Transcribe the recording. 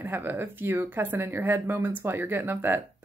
Have a few cussing in your head moments while you're getting up that